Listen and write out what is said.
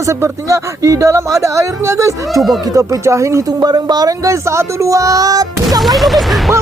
Sepertinya di dalam ada airnya guys. Coba kita pecahin, hitung bareng-bareng guys. 1, 2, 3. Waduh guys.